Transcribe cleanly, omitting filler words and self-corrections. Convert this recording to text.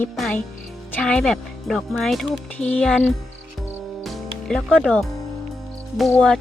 ไปใช้แบบดอกไม้ธูปเทียน แล้วก็ดอกบัว